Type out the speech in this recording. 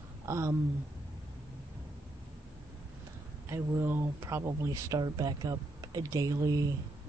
I will probably start back up a daily.